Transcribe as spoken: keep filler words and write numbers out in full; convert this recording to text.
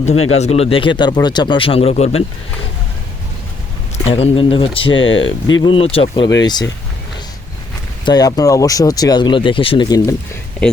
মাধ্যমে গাছগুলো দেখে তারপর হচ্ছে আপনারা সংগ্রহ করবেন। এখন কিন্তু হচ্ছে বিভিন্ন চক্র বেরিয়েছে, তাই আপনারা অবশ্যই হচ্ছে গাছগুলো দেখে শুনে কিনবেন। এই।